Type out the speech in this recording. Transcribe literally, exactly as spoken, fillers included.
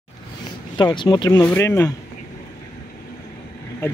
Так, смотрим на время.